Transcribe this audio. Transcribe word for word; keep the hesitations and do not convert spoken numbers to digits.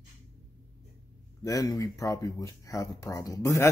Then we probably would have a problem. But that's